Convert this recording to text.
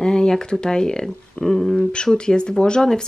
Jak tutaj przód jest włożony w